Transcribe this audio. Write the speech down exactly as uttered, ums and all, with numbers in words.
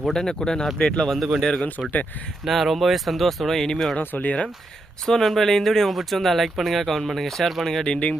உடனுக்குடன் அப்டேட்டில் வந்து கொண்டே இருக்குன்னு சொல்லிட்டு நான் ரொம்பவே சந்தோஷத்தோட இனிமையோட சொல்லிடுறேன். ஸோ நண்பர்களே, இந்த வீடியோ உங்களுக்கு பிடிச்சிருந்தா லைக் பண்ணுங்கள், கமெண்ட் பண்ணுங்கள், ஷேர் பண்ணுங்கள். டிண்டிங்.